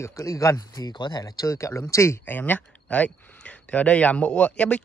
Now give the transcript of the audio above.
Ở cự ly gần thì có thể là chơi kẹo lấm chì anh em nhé. Đấy. Thì ở đây là mẫu FX.